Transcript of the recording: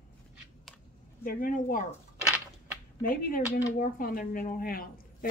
They're going to work. Maybe they're going to work on their mental health.